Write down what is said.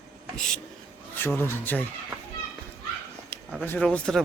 ইস, চলো যাই। আকাশের অবস্থাটা।